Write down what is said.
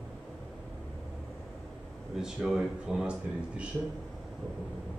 Već i ovaj flomaster izdiše.